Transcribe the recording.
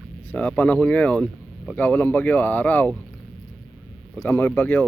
Sa panahon ngayon, pagka walang bagyo, araw. Pagka may bagyo,